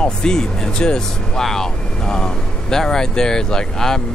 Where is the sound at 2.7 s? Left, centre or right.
Centre.